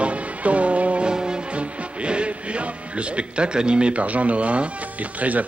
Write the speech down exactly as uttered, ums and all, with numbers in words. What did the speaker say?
Le spectacle animé par Jean Nohain est très apprécié.